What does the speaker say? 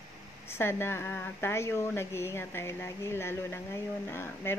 Sana tayo, nag-iingat tayo lagi, lalo na ngayon, meron.